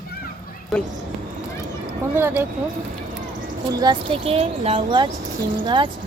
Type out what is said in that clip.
বন্ধুরা দেখুন, ফুল গাছ থেকে লাউ গাছ, শিম গাছ।